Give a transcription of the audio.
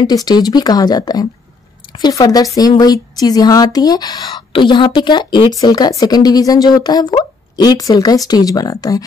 Stage भी कहा जाता है। फिर फर्दर सेम वही चीज यहाँ आती है, तो यहाँ पे क्या 8 सेल का सेकेंड डिवीजन जो होता है वो 8 सेल का स्टेज बनाता है।